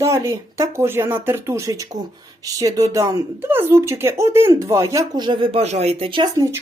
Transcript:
Далі також я на тертушечку ще додам два зубчики, один-два, як уже ви бажаєте, часничку.